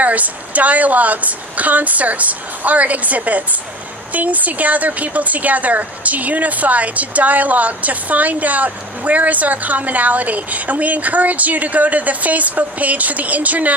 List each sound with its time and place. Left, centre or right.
0.0 s speech: right